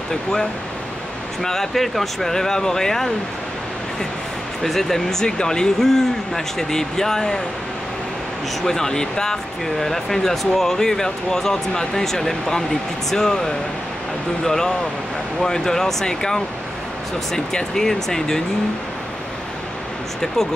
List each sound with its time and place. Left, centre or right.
0.1 s speech: centre
4.6 s speech: centre
8.6 s speech: centre